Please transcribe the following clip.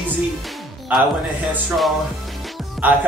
Easy. I went in headstrong. I